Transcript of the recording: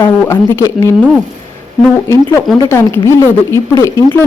అందుకే నువ్వు ఇంట్లో ఉండటానికి వీల్లేదు. ఇప్పుడే ఇంట్లో.